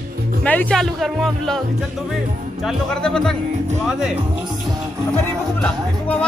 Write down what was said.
मैं भी चालू करूंगा व्लॉग। चल तू भी चालू कर दे पतंग, उड़ा दे। अबे रीपू को बुला, रीपू को।